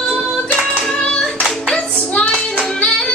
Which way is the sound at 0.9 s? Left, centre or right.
Centre.